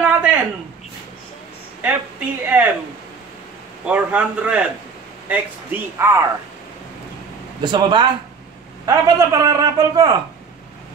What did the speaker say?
Natin. FTM 400 XDR. Gusto mo ba? Dapat na pararapol ko.